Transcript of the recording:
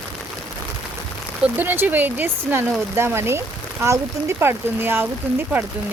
పొద్దు నుంచి వెయిట్ చేస్తున్నాను వద్దామని, ఆగుతుంది పడుతుంది, ఆగుతుంది పడుతుంది.